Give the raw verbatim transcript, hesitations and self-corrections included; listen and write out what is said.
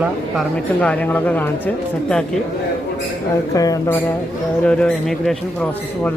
പെർമിറ്റും കാര്യങ്ങളൊക്കെ കാണിച്ച് സെറ്റാക്കി. അതൊക്കെ എന്താ പറയുക, ഒരു ഒരു എമിഗ്രേഷൻ പ്രോസസ്സ് പോലെ.